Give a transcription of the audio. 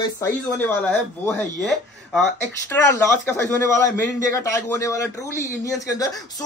Size होने वाला है वो है ये एक्स्ट्रा लार्ज का साइज होने वाला है, मेड इंडिया का टैग होने वाला है, ट्रूली इंडियंस के अंदर।